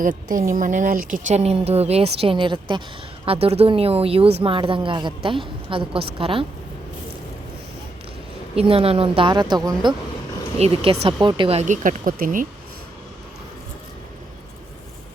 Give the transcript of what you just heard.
ಆಗುತ್ತೆ. ನಿಮ್ಮ ಮನೆಯಲ್ಲಿ ಕಿಚನಿಂದು ವೇಸ್ಟ್ ಏನಿರುತ್ತೆ, ಅದ್ರದ್ದು ನೀವು ಯೂಸ್ ಮಾಡ್ದಂಗೆ ಆಗುತ್ತೆ. ಅದಕ್ಕೋಸ್ಕರ ಇದನ್ನ ನಾನೊಂದು ದಾರ ತೊಗೊಂಡು ಇದಕ್ಕೆ ಸಪೋರ್ಟಿವ್ ಆಗಿ ಕಟ್ಕೋತೀನಿ.